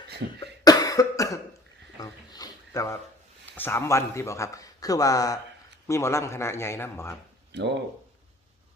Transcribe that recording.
แต่ว่า3 วันที่บอกครับ คือว่ามีหมอลำคณะใหญ่นำบ่ครับ โอ้